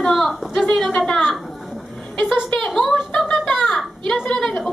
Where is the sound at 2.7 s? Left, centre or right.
Centre.